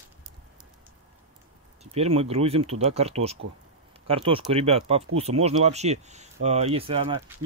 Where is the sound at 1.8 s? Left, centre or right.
Centre.